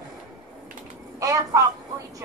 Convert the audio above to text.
And probably